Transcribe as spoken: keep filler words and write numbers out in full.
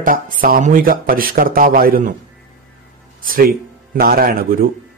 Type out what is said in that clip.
സാമൂഹിക പരിഷ്കർത്താവായിരുന്നു ശ്രീ നാരായണഗുരു.